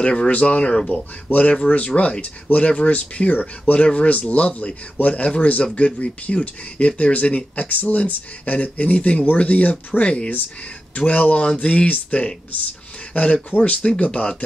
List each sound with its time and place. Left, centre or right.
0.0 s speech: left
1.5 s speech: left
1.8 s speech: left
5.9 s speech: left
6.3 s speech: left